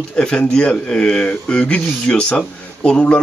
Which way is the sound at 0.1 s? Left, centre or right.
Left.